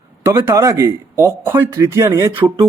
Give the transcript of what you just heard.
তবে তার আগে অক্ষয় তৃতীয়া নিয়ে ছোট্ট